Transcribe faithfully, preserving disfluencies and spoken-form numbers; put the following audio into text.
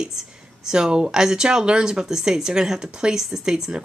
So as a child learns about the states, they're gonna have to place the states in their